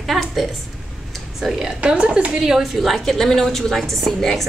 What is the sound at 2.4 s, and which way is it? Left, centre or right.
Speech, centre.